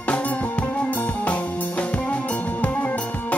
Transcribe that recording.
(no speech)